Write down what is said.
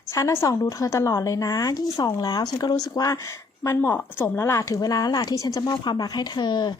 ฉันน่ะส่องดูเธอตลอดเลยนะ ยิ่งส่องแล้ว ฉันก็รู้สึกว่ามันเหมาะสมแล้วล่ะถึงเวลาแล้วล่ะที่ฉันจะมอบความรักให้เธอ